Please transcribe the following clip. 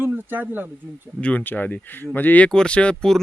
जूनच्या आधी लावलं, जूनच्या. जूनच्या आधी. जून. म्हणजे एक वर्ष पूर्ण.